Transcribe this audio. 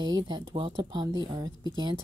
They that dwelt upon the earth began to